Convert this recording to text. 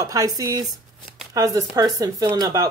Pisces? How's this person feeling about